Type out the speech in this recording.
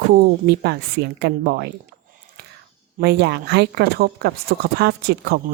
คู่มีปากเสียงกันบ่อย ไม่อยากให้กระทบกับสุขภาพจิตของ